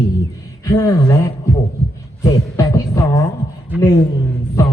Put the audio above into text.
4 5 และ 6 7 แต่ที่ 2 1 2